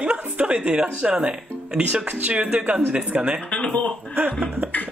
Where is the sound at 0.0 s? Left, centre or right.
Right.